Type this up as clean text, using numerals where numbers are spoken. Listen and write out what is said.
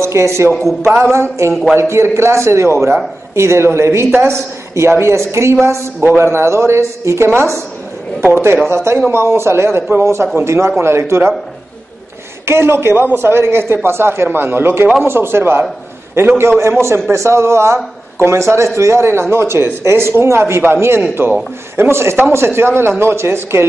Que se ocupaban en cualquier clase de obra, y de los levitas, y había escribas, gobernadores, ¿y qué más? Porteros. Hasta ahí no vamos a leer, después vamos a continuar con la lectura. ¿Qué es lo que vamos a ver en este pasaje, hermano? Lo que vamos a observar es lo que hemos empezado a comenzar a estudiar en las noches. Es un avivamiento. Estamos estudiando en las noches que